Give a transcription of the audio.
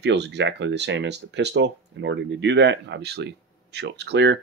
Feels exactly the same as the pistol. In order to do that, obviously, shield's clear.